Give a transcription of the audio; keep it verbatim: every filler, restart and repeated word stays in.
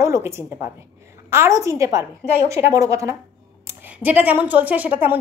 লোকে চিনতে পারবে, আরও চিনতে পারবে। যাই হোক, সেটা বড় কথা না, যেটা যেমন চলছে সেটা তেমন।